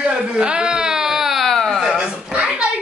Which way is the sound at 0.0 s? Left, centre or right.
Centre.